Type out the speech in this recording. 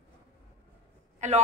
Along.